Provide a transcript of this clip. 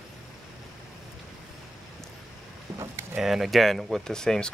And again, with the same